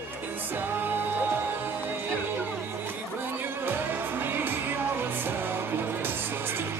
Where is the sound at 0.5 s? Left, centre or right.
Right.